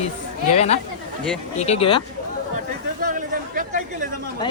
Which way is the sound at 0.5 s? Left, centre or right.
Left.